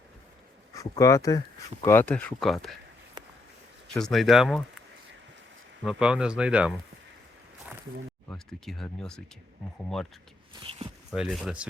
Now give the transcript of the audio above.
Шукати, шукати, шукати. Чи знайдемо? Напевне, знайдемо. Ось такі гарньосики, мухоморчики. Вилізли.